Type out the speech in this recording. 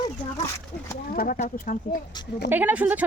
যাবাটা একটু শান্তি। এখানে সুন্দর।